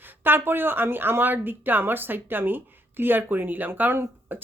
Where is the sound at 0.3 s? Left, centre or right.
Right.